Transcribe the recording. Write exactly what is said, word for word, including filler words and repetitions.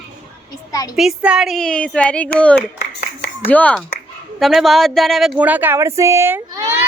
પિસ્તાળીસ. પિસ્તાળીસ. Very good. જો, તમને બધાને હવે ગુણક આવડશે.